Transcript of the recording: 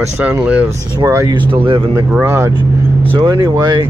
My son lives. It's where I used to live in the garage. So anyway,